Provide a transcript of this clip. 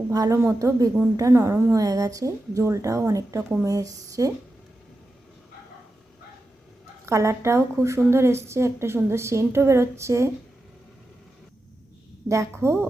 ভালো মতো বেগুনটা নরম হয়ে গেছে, ঝোলটাও অনেকটা কমে এসছে, কালারটাও খুব সুন্দর এসছে, একটা সুন্দর সেন্টও বেরোচ্ছে। দেখো।